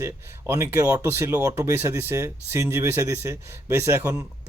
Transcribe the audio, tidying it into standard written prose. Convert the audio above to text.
অনেকের অটো ছিল, অটো বেচা দিছে, সিএনজি বেচা দিছে, বেচে এখন।